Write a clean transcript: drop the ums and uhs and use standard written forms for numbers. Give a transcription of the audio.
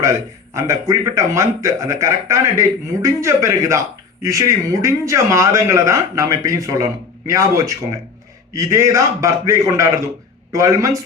அந்த குறிப்பிட்ட மந்த், அந்த கரெக்டான டேட் முடிஞ்ச பிறகுதான், யூஸ்வலி முடிஞ்ச மாதங்களை தான் நாம் எப்பயும் சொல்லணும். ஞாபகம் வச்சுக்கோங்க. இதே தான் பர்த்டே கொண்டாடுறதும். 12 மந்த்ஸ்.